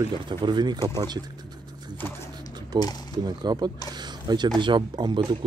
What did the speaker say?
Gata, vor veni capacii până capăt. Aici deja am bătut cu